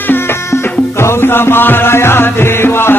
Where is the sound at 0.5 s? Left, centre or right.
Left.